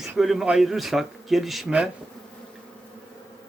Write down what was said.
Üç bölüme ayırırsak gelişme,